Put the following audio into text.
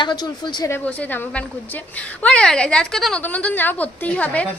দেখো চুল ফুল ছেড়ে বসে জামা প্যান্ট খুঁজছে। ওরে গাইস, আজকে তো নতুন নতুন জামা পরতেই হবে।